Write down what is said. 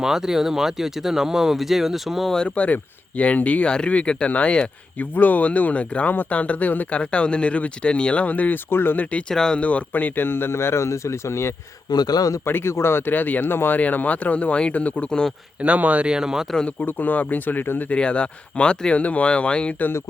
மாத்திரையை வந்து மாற்றி வச்சதும் நம்ம விஜய் வந்து சும்மாவாக இருப்பார்? ஏண்டி அறிவு கெட்ட நாயை, இவ்வளோ வந்து உன்னை கிராமத்தான்றது வந்து கரெக்டாக வந்து நிரூபிச்சுட்ட. நீ எல்லாம் வந்து ஸ்கூலில் வந்து டீச்சராக வந்து ஒர்க் பண்ணிட்டு இருந்தேன்னு வேறு வந்து சொல்லி சொன்னியே, உனக்கெல்லாம் வந்து படிக்கக்கூட தெரியாது. எந்த மாதிரியான மாத்திரை வந்து வாங்கிட்டு வந்து கொடுக்கணும், என்ன மாதிரியான மாத்திரை வந்து கொடுக்கணும் அப்படின்னு சொல்லிட்டு வந்து தெரியாதா? மாத்திரையை வந்து வாங்கிட்டு வந்து.